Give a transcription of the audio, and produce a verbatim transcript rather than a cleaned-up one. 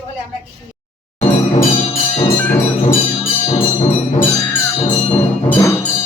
হলে আমরা কিছু।